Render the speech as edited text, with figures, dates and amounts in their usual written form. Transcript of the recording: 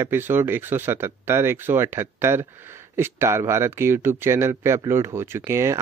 Episode 177, 178 star Bharat के YouTube channel पे upload हो चुके हैं।